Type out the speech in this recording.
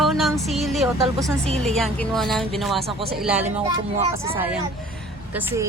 Ng sili o talbos ng sili. Yan, kinuha namin, binawasan ko sa ilalim ako kumuha kasi sayang. Kasi